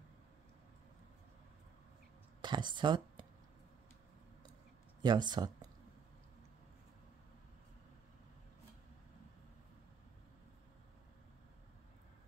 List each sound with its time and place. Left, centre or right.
2.4 s speech: centre
5.0 s speech: centre